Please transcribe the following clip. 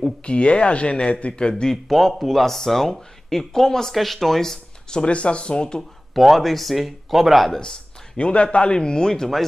O que é a genética de população e como as questões sobre esse assunto podem ser cobradas. E um detalhe muito, mas